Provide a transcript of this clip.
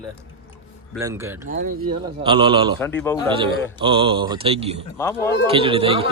Blanket. હાલો હાલો હાલો. ઠંડી બહુ લાગે. ઓહો, થઈ ગયું. મામો. ખીચડી થઈ ગઈ.